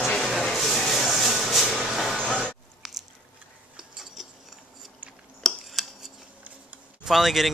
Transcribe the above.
Finally getting